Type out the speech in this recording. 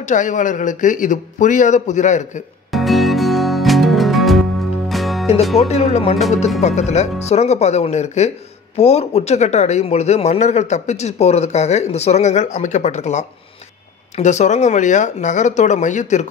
ஆய்வாளர்களுக்கு இது புரியாத புதிராக இருக்குது. இந்த கோட்டையில் உள்ள மண்டபத்துக்கு பக்கத்தில் சுரங்கப்பாதை ஒன்று இருக்குது. போர் உச்சக்கட்டம் அடையும் பொழுது மன்னர்கள் தப்பிச்சு போகிறதுக்காக இந்த சுரங்கங்கள் அமைக்கப்பட்டிருக்கலாம். இந்த சுரங்கம் வழியாக நகரத்தோட மையத்திற்கும்.